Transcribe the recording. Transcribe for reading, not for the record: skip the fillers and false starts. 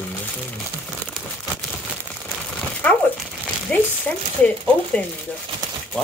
How they sent it opened?